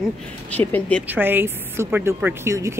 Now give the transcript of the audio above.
Chip and dip trays, super duper cute. You can